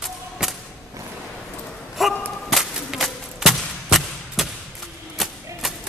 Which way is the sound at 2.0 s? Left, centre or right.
Centre.